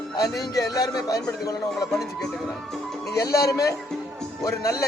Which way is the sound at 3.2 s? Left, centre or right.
Left.